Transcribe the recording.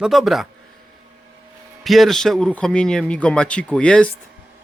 No dobra. Pierwsze uruchomienie migomaciku jest.